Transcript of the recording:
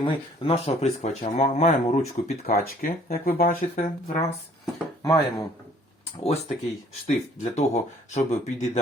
Ми до нашого оприскувача маємо ручку підкачки, як ви бачите, раз. Маємо ось такий штифт для того, щоб.